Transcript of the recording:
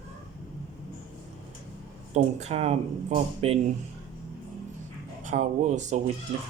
ตรงข้ามก็เป็น power switch นะ